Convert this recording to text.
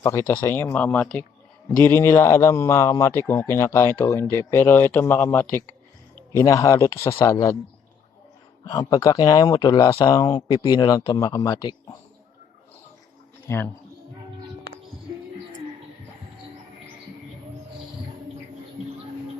Pakita sa inyo mga kamatik. Hindi rin nila alam mga kamatik kung kinakain ito o hindi. Pero ito mga kamatik, hinahalo to sa salad. Ang pagkakinain mo to, lasang pipino lang to mga kamatik. Yan.